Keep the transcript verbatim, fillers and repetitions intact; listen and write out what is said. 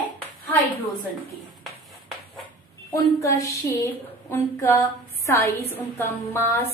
Hydrogen की। उनका shape, उनका साइज, उनका मास।